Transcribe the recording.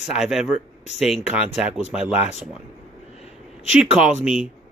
I've ever stayed in contact was my last one. She calls me.